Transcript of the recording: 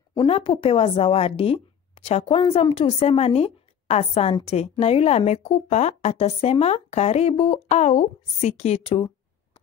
Unapopewa zawadi, cha kwanza mtu husema ni asante, na yule amekupa atasema karibu au si kitu.